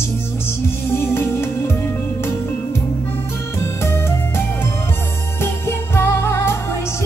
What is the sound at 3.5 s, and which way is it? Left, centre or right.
Music, left.